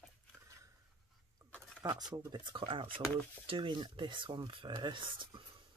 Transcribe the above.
That's all the bits cut out, so we're doing this one first.